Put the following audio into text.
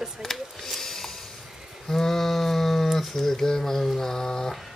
うーん、すげえ迷うな。